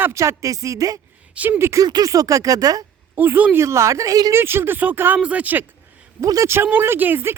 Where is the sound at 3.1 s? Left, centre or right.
Right.